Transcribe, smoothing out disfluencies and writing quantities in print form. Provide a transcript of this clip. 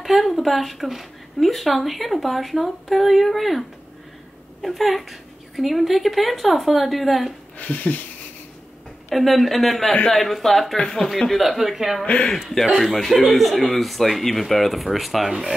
Pedal the bicycle, and you sit on the handlebars and I'll pedal you around. In fact, you can even take your pants off while I do that. And then Matt died with laughter and told me to do that for the camera. Yeah, pretty much. It was like even better the first time.